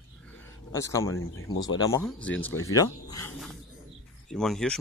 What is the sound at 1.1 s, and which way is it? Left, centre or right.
Speech, left.